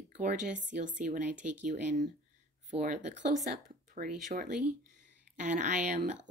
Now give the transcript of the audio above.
Gorgeous. You'll see when I take you in for the close-up pretty shortly. And I am